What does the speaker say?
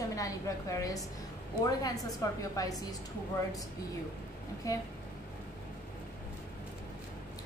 Gemini, Libra, Aquarius, or Cancer, Scorpio, Pisces towards you. Okay.